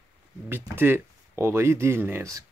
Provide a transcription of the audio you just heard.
Bitti olayı değil ne yazık.